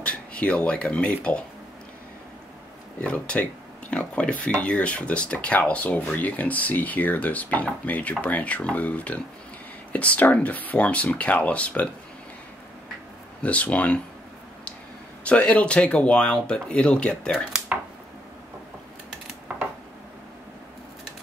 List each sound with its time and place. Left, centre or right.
0.0 s speech: centre
3.0 s speech: centre
13.4 s speech: centre
15.2 s speech: centre